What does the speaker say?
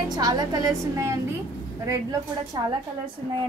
చాలా కలర్స్ ఉన్నాయండి. రెడ్లో కూడా చాలా కలర్స్ ఉన్నాయండి.